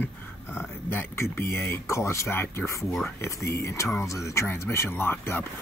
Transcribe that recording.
That could be a cause factor for if the internals of the transmission locked up.